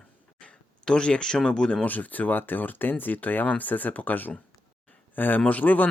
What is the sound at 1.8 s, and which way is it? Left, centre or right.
Speech, left.